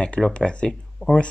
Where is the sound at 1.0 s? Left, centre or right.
Left.